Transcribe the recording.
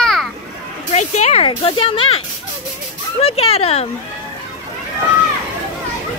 Right there. Go down that. Look at him.